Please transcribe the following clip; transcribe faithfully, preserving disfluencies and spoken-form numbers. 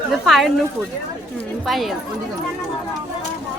যে পায়ের নুপুর। হুম, পায়েল।